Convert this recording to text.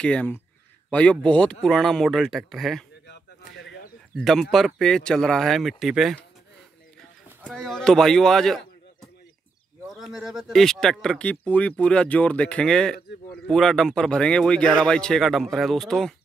KM। भाइयों बहुत पुराना मॉडल ट्रैक्टर है, डंपर पे चल रहा है, मिट्टी पे। तो भाइयों आज इस ट्रैक्टर की पूरा जोर देखेंगे, पूरा डंपर भरेंगे। वही 11x6 का डंपर है दोस्तों।